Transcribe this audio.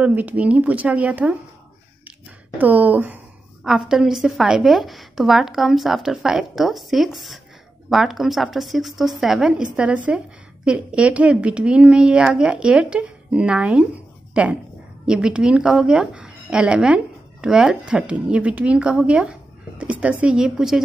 Between ही पूछा गया था। तो आफ्टर में जैसे 5 है तो what comes after 5 तो 6, what comes after 6 तो 7, इस तरह से। फिर 8 है, बिटवीन में ये आ गया 8 9 10, ये बिटवीन का हो गया। 11 12 13 ये बिटवीन का हो गया। तो इस तरह से ये पूछे।